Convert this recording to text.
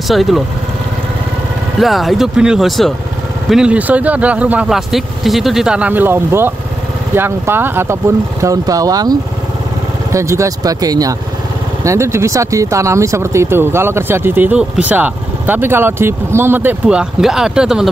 Itu loh. Lah, itu vinyl house. Vinyl house itu adalah rumah plastik. Di situ ditanami lombok, yangpa ataupun daun bawang dan juga sebagainya. Nah, itu bisa ditanami seperti itu. Kalau kerja di itu bisa. Tapi kalau di memetik buah nggak ada, teman-teman.